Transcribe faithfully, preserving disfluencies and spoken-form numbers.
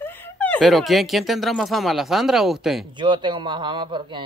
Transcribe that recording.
Pero ¿quién, quién tendrá más fama, la Sandra o usted? Yo tengo más fama porque...